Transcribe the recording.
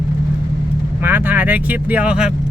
มาถ่ายได้คลิปเดียวครับ